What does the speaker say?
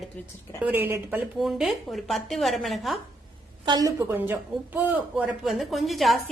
எடுத்து வச்சிருக்கிறேன். ஒரு 7-8 பல்லு பூண்டு, ஒரு 10 வரமிளகாய், கல்லுப்பு கொஞ்சம், உப்பு உரப்பு வந்து கொஞ்சம் ஜாஸ்தி.